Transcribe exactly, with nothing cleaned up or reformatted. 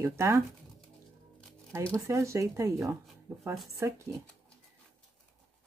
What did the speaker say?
Tá? Aí, você ajeita aí, ó. Eu faço isso aqui.